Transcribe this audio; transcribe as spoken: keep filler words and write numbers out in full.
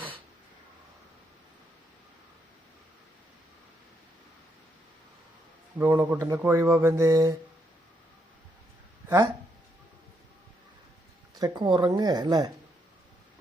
ബ്രൂണക്കുട്ടന്റെ കോഴി ബാബ എന്തേ? ഏ, ചെക്ക ഉറങ്ങുക അല്ലേ?